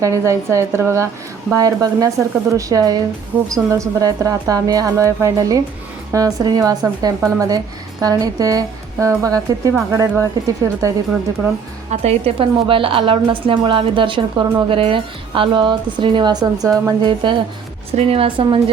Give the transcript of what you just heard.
ठिकाणी जायचं आहे. तर बघा, बाहेर बघण्यासारखं दृश्य आहे, खूप सुंदर सुंदर आहे. तर आता आम्ही आलो आहे फायनली श्रीनिवासम टेम्पलमध्ये, कारण इथे बघा किती माकडं आहेत, बघा किती फिरत आहेत इकडून तिकडून. आता इथे पण मोबाईल अलाउड नसल्यामुळं आम्ही दर्शन करून वगैरे आलो आहोत श्रीनिवासमचं. म्हणजे इथे श्रीनिवासम म्हणजे.